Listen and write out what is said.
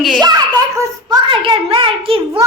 ये देखो स्पाइडरमैन की।